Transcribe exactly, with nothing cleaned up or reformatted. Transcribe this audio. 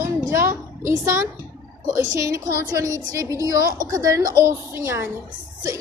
Olunca insan şeyini, kontrolünü yitirebiliyor. O kadarını olsun yani.